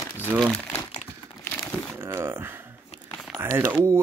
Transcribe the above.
So. Alter, oh,